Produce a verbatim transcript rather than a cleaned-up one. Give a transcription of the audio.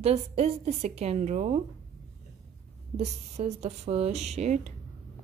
This is the second row. This is the first sheet.